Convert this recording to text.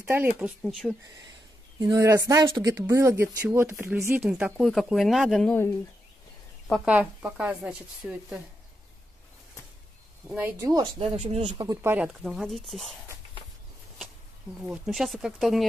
Детали я просто ничего иной раз знаю, что где-то было, где-то чего-то приблизительно такое, какое надо, но пока, значит, все это найдешь, да, в общем, нужно какой-то порядок наводить здесь. Вот. Ну, сейчас как-то он мне.